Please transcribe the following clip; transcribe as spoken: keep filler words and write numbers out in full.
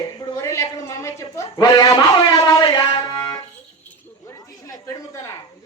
ఇప్పుడు ఒరే లేకుండా మామయ్య చెప్పు. ఒరే మామయ్య మామయ్య. ఒరే తీసిన పెడుముతానా?